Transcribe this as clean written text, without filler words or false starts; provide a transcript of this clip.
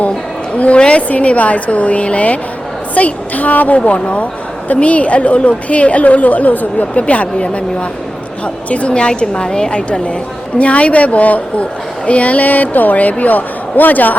ငိုတဲ့စီးနေပါဆိုရင်လည်းစိတ်ထားဖို့ပေါ့နော်။သမီးအဲ့လိုအဲ့လိုခေးအဲ့လိုအဲ့လိုအဲ့လိုဆိုပြီးတော့ပြောပြပေးတယ်မမျိုးကဟုတ်ကျေးဇူးအများကြီးတင်ပါတယ်အဲ့အတွက်လည်းအများကြီးပဲပေါ့။ဟိုအရန်လဲတော်တယ်ပြီးတော့ဘုကကြောင့်။